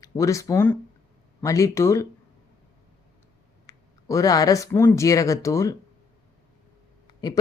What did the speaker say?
1 spoon மல்லித்தூள், ஒரு அரை ஸ்பூன் ஜீரகத்தூள். இப்போ